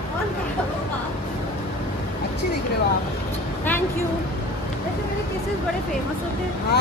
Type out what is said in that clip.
अच्छी दिख रहे हो आप। Thank you. वैसे मेरे केसेस बड़े फेमस होते हैं।